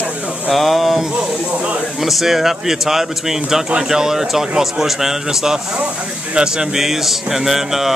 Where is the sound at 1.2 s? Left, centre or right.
Right.